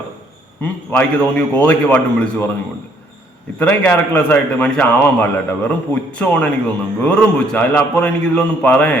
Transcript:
വായിക്ക് തോന്നിയ കോതയ്ക്ക് പാട്ടും വിളിച്ചു പറഞ്ഞുകൊണ്ട് ഇത്രയും ക്യാരക്ടർലെസ് ആയിട്ട് മനുഷ്യൻ ആവാൻ പാടില്ല കേട്ടോ. വെറും പുച്ഛമാണ് എനിക്ക് തോന്നുന്നത്, വെറും പുച്ഛം. അതിലപ്പുറം എനിക്കിതിലൊന്നും പറയാൻ.